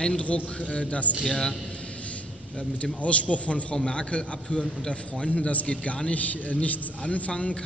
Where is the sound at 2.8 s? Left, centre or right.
Left.